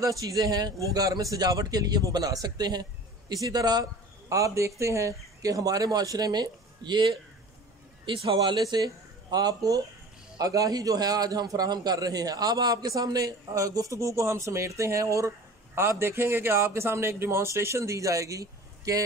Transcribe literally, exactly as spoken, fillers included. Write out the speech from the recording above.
चीज़ें हैं वो घर में सजावट के लिए वो बना सकते हैं। इसी तरह आप देखते हैं कि हमारे माशरे में ये इस हवाले से आपको आगाही जो है आज हम फराहम कर रहे हैं। अब आपके सामने गुफ्तगू को हम समेटते हैं और आप देखेंगे कि आपके सामने एक डिमॉन्स्ट्रेशन दी जाएगी कि।